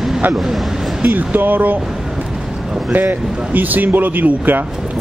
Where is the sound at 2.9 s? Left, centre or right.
Right.